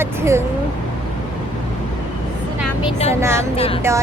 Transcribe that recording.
ถึง สนามบิน สนามบินดอน